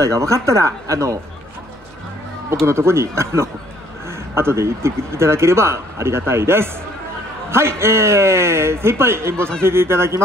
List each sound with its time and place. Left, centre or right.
0.0 s speech: right
2.6 s speech: right